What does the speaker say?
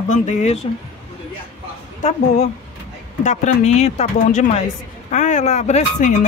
Bandeja. Tá boa. Dá pra mim, tá bom demais. Ah, ela abre assim, né?